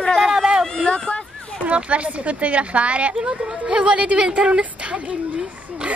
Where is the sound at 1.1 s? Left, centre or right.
Left.